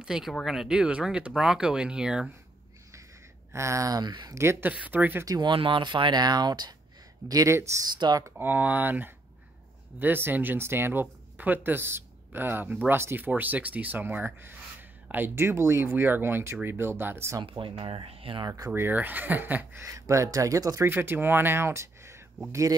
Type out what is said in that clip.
Thinking we're gonna do is we're gonna get the Bronco in here, get the 351 modified out, get it stuck on this engine stand. We'll put this rusty 460 somewhere. I do believe we are going to rebuild that at some point in our career. But get the 351 out. We'll get it.